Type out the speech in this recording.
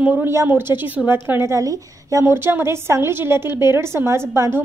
समोरून या मोर्चाची सुरुवात करण्यात आली. या मोर्चामध्ये सांगली जिल्ह्यातील बेरड समाज बांधव.